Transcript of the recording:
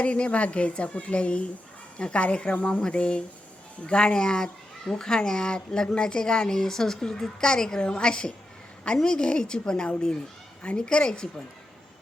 भाग घ्यायचा कुठल्याही कार्यक्रमामध्ये, गाण्यात, उखाण्यात, लग्नाचे गाणे, सांस्कृतिक कार्यक्रम असे. आणि मी घ्यायची पण आवडीने आणि करायची पण.